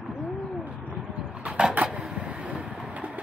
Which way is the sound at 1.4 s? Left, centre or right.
Right.